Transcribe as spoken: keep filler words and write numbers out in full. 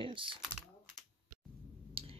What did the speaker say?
Yes.